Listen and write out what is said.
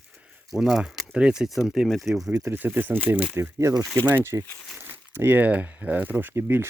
Вона 30 см, від 30 см. Є трошки менші, є трошки більші.